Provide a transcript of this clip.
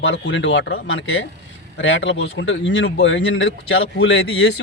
Coolant water మనకి రేటలో పోసుకుంటే engine అనేది చాలా కూల్ అయ్యింది. ఏసీ.